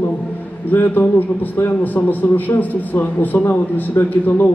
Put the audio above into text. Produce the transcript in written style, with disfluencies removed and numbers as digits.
Для этого нужно постоянно самосовершенствоваться, устанавливать для себя какие-то новые.